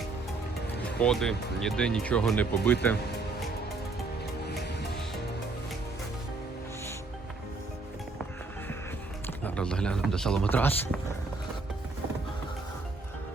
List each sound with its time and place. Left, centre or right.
0.9 s speech: centre
4.4 s music: left
9.2 s speech: centre